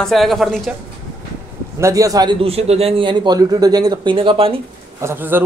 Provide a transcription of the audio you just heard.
से आएगा फर्नीचर? नदियाँ सारी दूषित हो जाएंगी, यानी पॉल्यूटेड हो जाएंगी, तो पीने का पानी और सबसे ज़रूरी।